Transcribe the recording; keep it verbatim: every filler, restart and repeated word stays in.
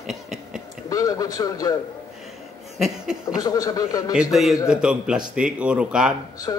Being a good soldier. Ang gusto ko sabihin kay Migz Ito yung totoong plastic, urukan. So,